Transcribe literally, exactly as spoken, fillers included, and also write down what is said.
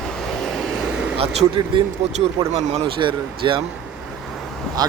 আর ছুটির দিন প্রচুর পরিমাণ মানুষের জ্যাম।